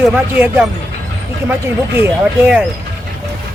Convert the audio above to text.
મરચી એકદમ તીખી મરચીની ભૂકી. હવે તેલ.